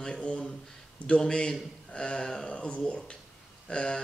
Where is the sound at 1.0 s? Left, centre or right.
Centre.